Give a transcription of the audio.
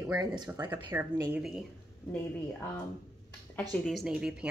Wearing this with like a pair of navy, actually these navy pants.